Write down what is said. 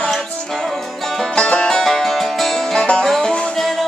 Snow. Know that.